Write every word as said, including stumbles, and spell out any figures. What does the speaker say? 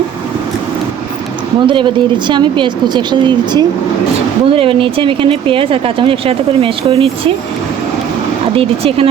বন্ধুরা, এবার দিয়ে দিচ্ছি আমি পেঁয়াজ কুচি একসাথে দিয়ে দিচ্ছি। বন্ধুরা, এবার নিয়েছি আমি এখানে পেঁয়াজ আর কাঁচামরিচ একসাথে করে ম্যাশ করে নিচ্ছি। আর দিয়ে দিচ্ছি এখানে।